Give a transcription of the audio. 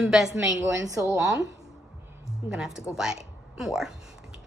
Best mango in so long. I'm gonna have to go buy more.